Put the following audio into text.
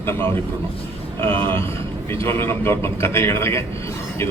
ನಮ್ಮ ಅವರಿಬ್ರು. ನಿಜವಾಗ್ಲೂ ನಮ್ಗೆ ಅವ್ರು ಬಂದು ಕತೆ ಹೇಳಿದಾಗೆ ಇದು.